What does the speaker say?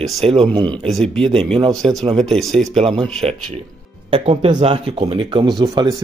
Sailor Moon, exibida em 1996 pela Manchete. É com pesar que comunicamos o falecimento.